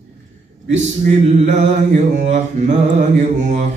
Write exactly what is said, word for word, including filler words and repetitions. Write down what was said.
بسم الله الرحمن الرحيم.